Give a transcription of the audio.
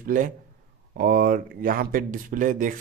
और यहाँ पे डिस्प्ले देख।